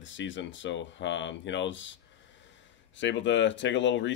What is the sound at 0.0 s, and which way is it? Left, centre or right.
Speech, left.